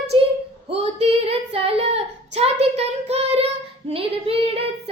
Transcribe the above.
होती र चाल, छाती कणखर निर्भीड.